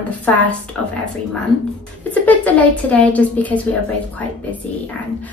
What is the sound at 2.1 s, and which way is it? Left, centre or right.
A woman's voice, centre.